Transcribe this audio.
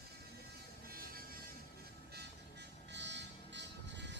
(no speech)